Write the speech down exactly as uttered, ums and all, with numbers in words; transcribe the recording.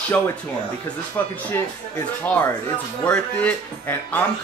Show it to them because this fucking shit is hard. It's worth it, and I'm